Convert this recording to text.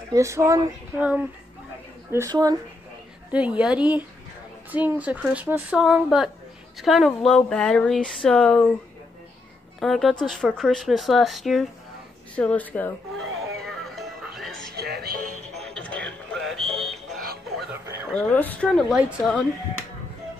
This one, the Yeti sings a Christmas song, but it's kind of low battery, so I got this for Christmas last year, so let's go. This Yeti is getting ready for the very... Well, let's turn the lights on.